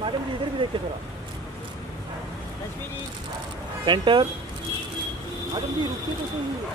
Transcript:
Madam जी इधर भी देखिए थोड़ा। सेंटर। मैडम जी रुकिए तो सही।